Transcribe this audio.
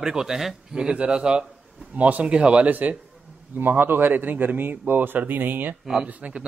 Fabric होते हैं जो कि ज़रा सा मौसम के हवाले से, वहाँ तो खैर इतनी गर्मी वो सर्दी नहीं है। आप जिसने कितना।